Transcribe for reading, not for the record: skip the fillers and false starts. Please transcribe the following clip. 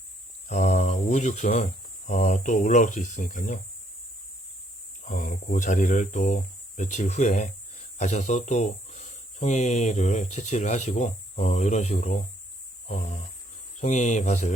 우후죽순 또 올라올 수 있으니까요. 그 자리를 또 며칠 후에 가셔서 또 송이를 채취를 하시고 이런 식으로 송이밭을.